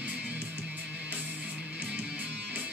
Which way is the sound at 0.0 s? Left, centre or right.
Right.